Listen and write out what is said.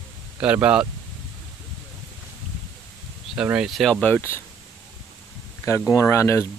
Got about 7 or 8 sailboats. Got it going around those